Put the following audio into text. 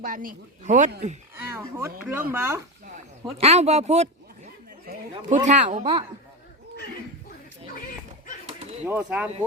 บานนี้ หด อ้าวหดลงบ่ เอาบ่พุทธผู้เฒ่าบ่ โยสามคน